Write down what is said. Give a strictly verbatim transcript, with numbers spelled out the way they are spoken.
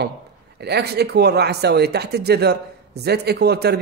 ال x equal راح تساوي تحت الجذر z equal تربيع.